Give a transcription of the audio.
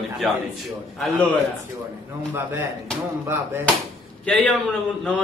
Pjanic. Attenzione, Allora. Attenzione, non va bene, non va bene. Chiariamo una